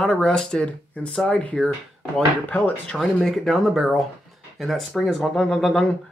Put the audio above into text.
Arrested inside here while your pellet's trying to make it down the barrel, and that spring is going dung, dung, dung, dung.